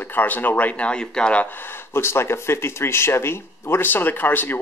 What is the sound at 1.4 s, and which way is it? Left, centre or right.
Speech, left.